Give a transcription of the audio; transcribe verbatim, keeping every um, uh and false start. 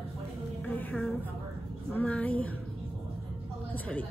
I have my, it's heavy.